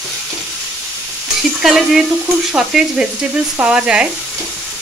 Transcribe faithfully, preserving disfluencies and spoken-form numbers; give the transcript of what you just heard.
শীতকালে যেহেতু খুব সতেজ ভেজিটেবলস পাওয়া যায়।